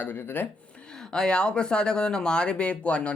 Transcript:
ಆಗಿರುತ್ತದೆ. ಯಾವ ಪ್ರಸಾದಗಳನ್ನು ಮಾರಬೇಕು ಅನ್ನೋ.